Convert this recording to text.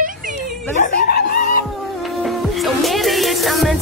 Let me see. So maybe it's not meant.